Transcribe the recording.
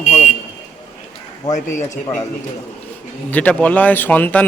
ভয় পেয়ে গেছে পাড়ার লোকেরা। যেটা বলা হয় সন্তান।